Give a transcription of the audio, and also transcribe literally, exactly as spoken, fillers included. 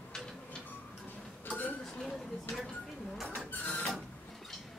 Ik denk dus niet dat ik dit hier ga vinden, hoor.